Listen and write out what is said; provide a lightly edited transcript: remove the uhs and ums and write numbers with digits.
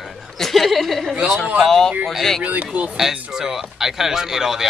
It was for Paul or Jake. Really cool food story. And so I kind of just ate all the